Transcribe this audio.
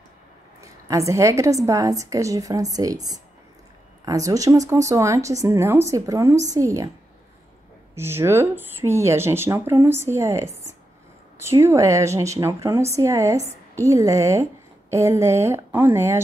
As regras básicas de francês. As últimas consoantes não se pronunciam. Je suis, a gente não pronuncia S. Tu es, a gente não pronuncia S. Il est, elle est, on est, a